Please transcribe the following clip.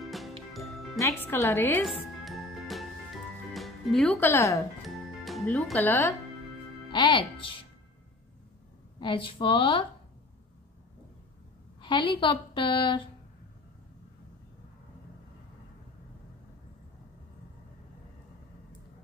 Next color is blue color. Blue color H. H for helicopter.